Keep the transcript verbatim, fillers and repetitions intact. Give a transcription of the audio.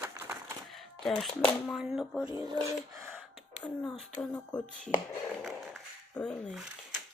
Теж нормально порізали. Тепер наостанок оці великі.